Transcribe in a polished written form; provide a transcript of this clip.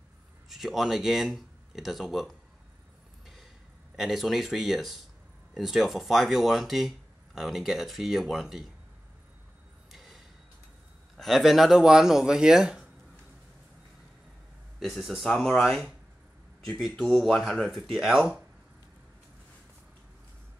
Switch it on again, it doesn't work. And it's only 3 years. Instead of a 5-year warranty, I only get a 3-year warranty. I have another one over here. This is a Samurai GP2 150L.